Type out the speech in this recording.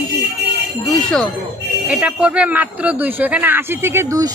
200। এটা পড়বে মাত্র 200। এখানে 80 থেকে 200।